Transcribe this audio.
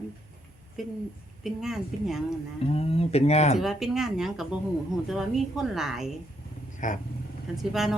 เป็นงานเป็นหยังนั่นนะ อืมเป็นงาน สิว่าเป็นงานหยังก็บ่ฮู้ฮู้แต่ว่ามีคนหลาย ครับ คันสิว่า